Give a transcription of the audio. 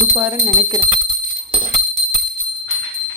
கொடுப்பாருன்னு நினைக்கிறேன்.